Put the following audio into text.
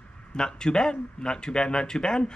Not too bad, not too bad, not too bad.